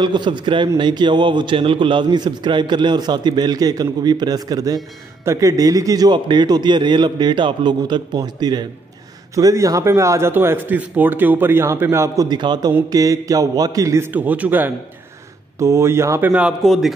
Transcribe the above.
को सब्सक्राइब नहीं किया हुआ वो चैनल को लाजमी सब्सक्राइब कर लें और साथ ही बेल के आइकन को भी प्रेस कर दें ताकि डेली की जो अपडेट होती है, रियल अपडेट आप लोगों तक पहुंचती रहे। सो गाइस, यहाँ पे मैं आ जाता हूँ XT support के ऊपर। यहाँ पे मैं आपको दिखाता हूँ कि क्या वाकई लिस्ट हो चुका है। तो यहाँ पे मैं आपको दिखा